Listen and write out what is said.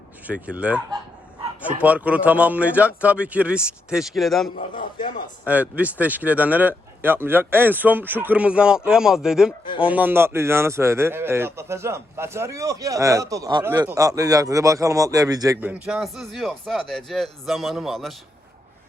Şu şekilde. Şu parkuru tamamlayacak. Tabii ki risk teşkil eden Bunlardan atlayamaz. Evet, risk teşkil edenlere yapmayacak. En son şu kırmızıdan atlayamaz dedim. Ondan da atlayacağını söyledi. Evet, atlatacağım. Kaçarı yok ya. Evet, rahat olun. Rahat olun. Atlayacak dedi. Bakalım atlayabilecek mi? İmkansız yok. Sadece zamanımı alır.